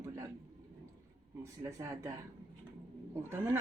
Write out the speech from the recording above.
Bulag. Si Lazada. Oh, tama na.